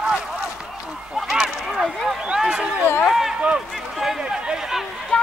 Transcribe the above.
Where is it? It's over there.